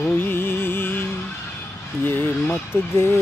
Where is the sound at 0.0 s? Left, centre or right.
Left.